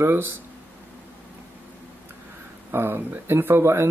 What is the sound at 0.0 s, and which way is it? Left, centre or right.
Speech, right.